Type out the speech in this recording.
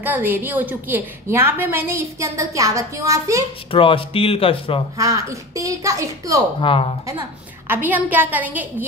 Ready हो चुकी है। यहाँ पे मैंने इसके अंदर क्या रखी हूँ आसिफ? स्ट्रॉ, स्टील का स्ट्रॉ। हाँ, स्टील का स्ट्रॉ। हाँ, है ना। अभी हम क्या करेंगे, ये।